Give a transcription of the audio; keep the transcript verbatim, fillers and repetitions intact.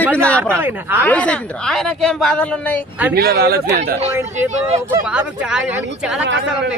వయసు అయిపోయిందిరా. ఆయనకేం బాధలు ఉన్నాయి? కిడ్నీలో రాలొచ్చినాయంట. ఆయనకి ఏదో ఒక బాధ, చా- ఆయనకి చాలా కష్టాలు ఉన్నాయి.